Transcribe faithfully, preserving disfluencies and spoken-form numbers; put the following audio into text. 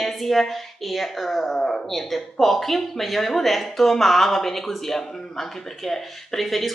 E uh, niente, pochi, me li avevo detto, ma va bene così, eh, anche perché preferisco